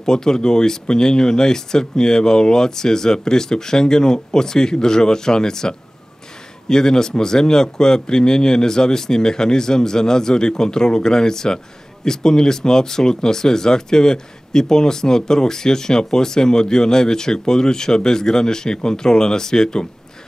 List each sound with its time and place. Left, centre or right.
0.0 s speech: centre